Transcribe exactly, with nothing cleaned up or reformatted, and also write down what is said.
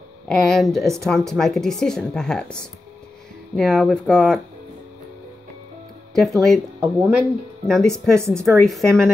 And it's time to make a decision, perhaps. Now we've got definitely a woman. Now this person's very feminine.